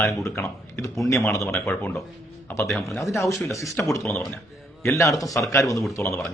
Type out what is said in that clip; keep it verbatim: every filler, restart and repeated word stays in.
കൊടുക്കണം, ഇത് പുണ്യമാണെന്ന് പറഞ്ഞാൽ കുഴപ്പമുണ്ടോ? അപ്പൊ അദ്ദേഹം പറഞ്ഞു, അതിന്റെ ആവശ്യമില്ല, സിസ്റ്റം കൊടുത്തോളാം എന്ന് പറഞ്ഞ, എല്ലായിടത്തും സർക്കാർ വന്ന് കൊടുത്തോളാം എന്ന് പറഞ്ഞു.